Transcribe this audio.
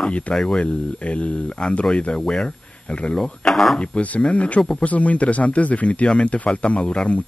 Y traigo el Android Wear, el reloj. Y pues se me han hecho propuestas muy interesantes. Definitivamente falta madurar.